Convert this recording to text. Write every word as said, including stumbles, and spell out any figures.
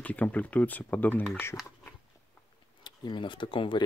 Комплектуются подобной вещью. Именно в таком варианте.